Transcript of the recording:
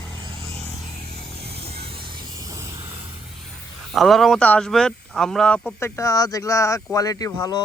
আল্লাহর রহমতে আসবেন। আমরা প্রত্যেকটা যেগুলা কোয়ালিটি ভালো।